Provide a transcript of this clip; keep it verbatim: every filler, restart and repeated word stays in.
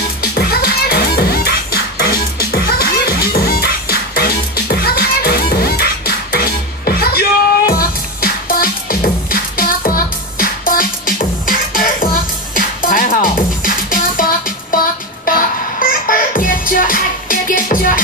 还好。